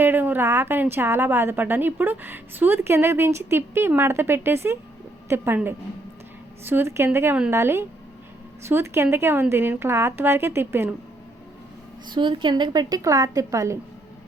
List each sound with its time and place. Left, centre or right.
0.0 s a woman's voice: right
6.7 s speech: right
12.1 s speech: right
13.0 s a woman's voice: right